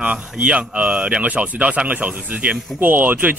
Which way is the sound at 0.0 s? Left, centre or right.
Right.